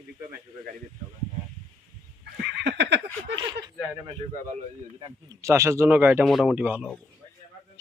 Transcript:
চাষের জন্য গাড়িটা মোটামুটি ভালো হবে।